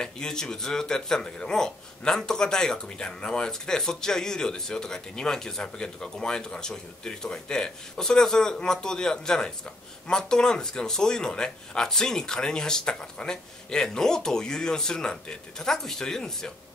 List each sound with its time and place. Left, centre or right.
0.0 s speech: centre